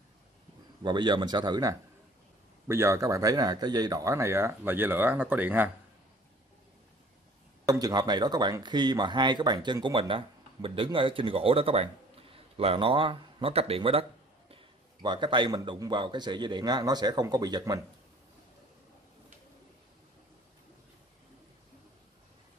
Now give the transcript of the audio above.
Và bây giờ mình sẽ thử nè. Bây giờ các bạn thấy nè, cái dây đỏ này á, là dây lửa, nó có điện ha. Trong trường hợp này đó các bạn, khi mà hai cái bàn chân của mình á, mình đứng ở trên gỗ đó các bạn, là nó cách điện với đất. Và cái tay mình đụng vào cái sợi dây điện á, nó sẽ không có bị giật mình.